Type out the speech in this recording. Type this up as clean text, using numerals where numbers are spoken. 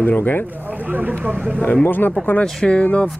Drogę można pokonać no, w